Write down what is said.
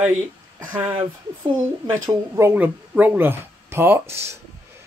They have full metal roller parts.